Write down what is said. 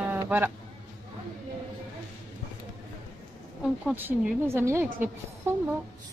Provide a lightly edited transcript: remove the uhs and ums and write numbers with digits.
Voilà. On continue les amis avec les promos.